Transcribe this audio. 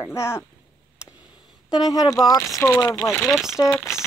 That. Then I had a box full of like lipsticks.